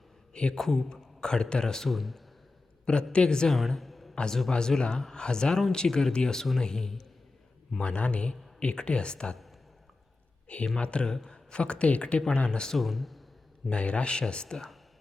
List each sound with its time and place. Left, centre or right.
0.5 s a man's voice: centre
1.9 s a man's voice: centre
2.8 s speech: left
3.5 s a sound: centre
4.1 s a man's voice: left; by 7.1 s centre
7.8 s speech: left
10.8 s speech: left
12.7 s a man's voice: centre
13.7 s speech: left